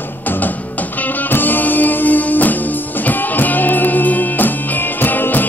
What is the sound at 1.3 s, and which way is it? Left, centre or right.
Music, left.